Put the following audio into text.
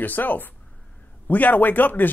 Yourself. We got to wake up to this.